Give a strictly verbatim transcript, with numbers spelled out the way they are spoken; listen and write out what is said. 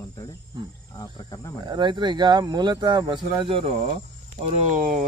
ಅಂತೇಳಿ ಆ ಪ್ರಕಾರ ಮಾಡಿ. ರೈತರು ಈಗ ಮೂಲತಃ ಬಸವರಾಜ್ ಅವರು ಅವರು.